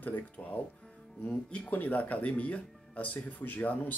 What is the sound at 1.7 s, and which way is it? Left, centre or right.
Speech, left.